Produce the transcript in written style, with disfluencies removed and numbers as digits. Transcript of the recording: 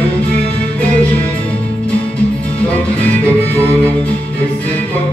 Du berger, quand Christophe Colomb ne sait pas.